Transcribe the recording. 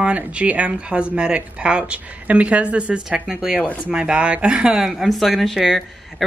GM Cosmetic pouch. And because this is technically a what's in my bag, I'm still gonna share.